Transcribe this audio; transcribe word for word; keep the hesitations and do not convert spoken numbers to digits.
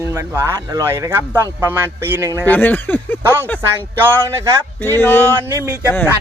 หวานหวานๆอร่อยนะครับ ต้องประมาณปีหนึ่งนะครับ ปีหนึ่ง ต้องสั่งจองนะครับ ปี ที่นอนนี่มีจำกัด